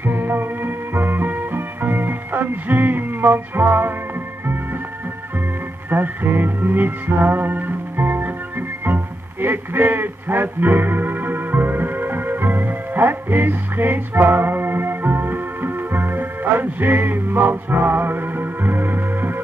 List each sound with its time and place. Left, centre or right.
0.0 s music: right
5.9 s music: right